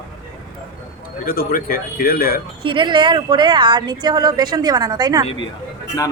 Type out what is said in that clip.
এটা তো উপরে ক্ষীরের লেয়ার। ক্ষীরের লেয়ার উপরে, আর নিচে হলো বেসন দিয়ে বানানো, তাই না? মেবি না।